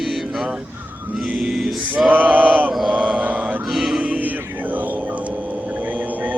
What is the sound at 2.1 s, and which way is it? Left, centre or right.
Male singing, right.